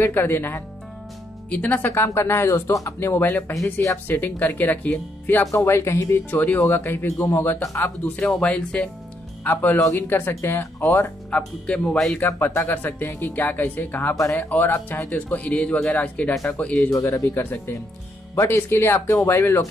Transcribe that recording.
कर देना है। इतना सा काम करना है दोस्तों। अपने मोबाइल में पहले से ही आप सेटिंग करके रखिए, फिर आपका मोबाइल कहीं भी चोरी होगा, कहीं भी गुम होगा तो आप दूसरे मोबाइल से आप लॉगिन कर सकते हैं और आपके मोबाइल का पता कर सकते हैं कि क्या कैसे कहाँ पर है। और आप चाहें तो इसको इरेज वगैरह, इसके डाटा को इरेज वगैरह भी कर सकते हैं। बट इसके लिए आपके मोबाइल में।